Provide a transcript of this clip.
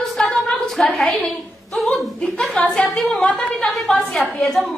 उसका तो अपना कुछ घर है ही नहीं, तो वो दिक्कत कहाँ से आती है? वो माता पिता के पास ही आती है। जब।